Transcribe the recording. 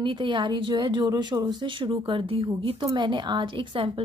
अपनी तैयारी जो है ज़ोरों शोरों से शुरू कर दी होगी। तो मैंने आज एक सैंपल